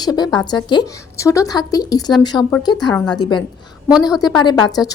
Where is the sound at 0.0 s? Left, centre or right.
Centre.